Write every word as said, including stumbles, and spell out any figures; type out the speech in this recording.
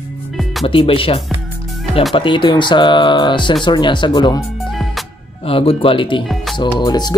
Matibay siya. Yan, pati ito yung sa sensor niya sa gulong. Uh, good quality. So let's go.